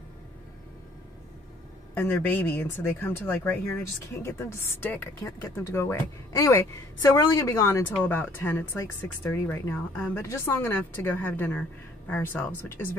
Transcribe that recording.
And their baby, and so they come to like right here, and I just can't get them to stick. I can't get them to go away. Anyway, so we're only gonna be gone until about 10. It's like 6:30 right now, but just long enough to go have dinner by ourselves, which is